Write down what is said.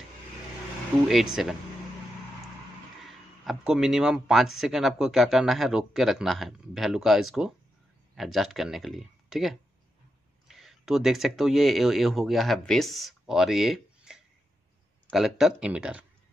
287। आपको minimum 5 second आपको क्या करना है, रोक के रखना है वैल्यू का इसको एडजस्ट करने के लिए, ठीक है। तो देख सकते हो ये हो गया है बेस और ये कलेक्टर इमीटर।